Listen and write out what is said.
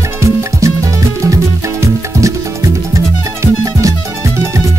(no speech)